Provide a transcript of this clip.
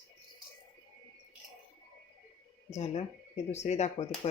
झालं. हे दुसरी दाखवते.